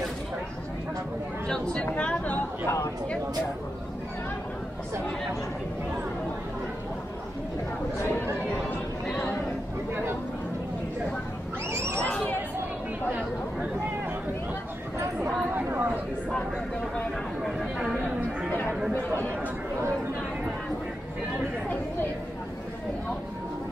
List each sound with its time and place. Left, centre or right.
1.5 s speech: centre
2.0 s a sound: centre
2.6 s speech: left
9.0 s a sound: centre
15.5 s chatter: right
17.4 s chatter: centre